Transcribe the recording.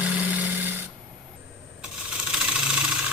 (no speech)